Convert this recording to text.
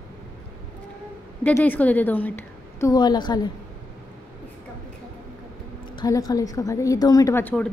दे दे इसको, दे दे 2 मिनट, तू वो वाला खा ले। इसका भी खत्म कर दूंगा। खा ले, खा ले, इसका खा ले। ये 2 मिनट बाद छोड़।